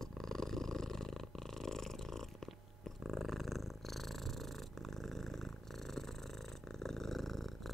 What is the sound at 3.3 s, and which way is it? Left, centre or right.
Purr, centre.